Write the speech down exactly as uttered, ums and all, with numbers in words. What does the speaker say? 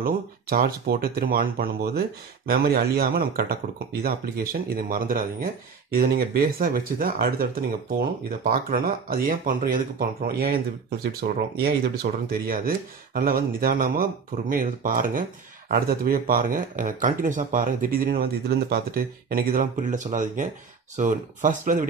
Charge போட்டு திரும்ப on பண்ணும்போது மெமரி அழியாமல் நமக்கு கரெக்டாக கொடுக்கும். இதுதான் அப்ளிகேஷன். இதை மறந்துடாதீங்க. இதை நீங்கள் பேஸாக வச்சு தான் அடுத்தடுத்து நீங்கள் போகணும். இதை பார்க்கலன்னா அது ஏன் பண்ணுறோம், எதுக்கு பண்ணுறோம், ஏன் இந்த இப்படி சொல்கிறோம், ஏன் இது இப்படி சொல்கிறோன்னு தெரியாது. நல்லா வந்து நிதானமாக பொறுமையாக இருந்து பாருங்கள். அடுத்தடுத்த வீடியோ பாருங்கள், கண்டினியூஸாக பாருங்கள். திடீர் திடீர்னு வந்து இதுலேருந்து பார்த்துட்டு எனக்கு இதெல்லாம் புரியல சொல்லாதீங்க. ஸோ ஃபர்ஸ்ட்லேருந்து.